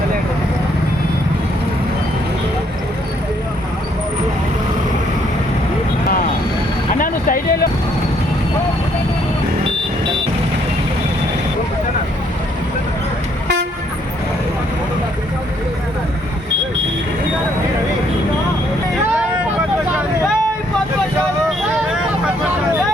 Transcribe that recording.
అన్నా, నువ్వు సైడ్ వెళ్ళు.